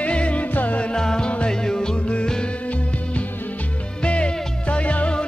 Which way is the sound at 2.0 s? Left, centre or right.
Left.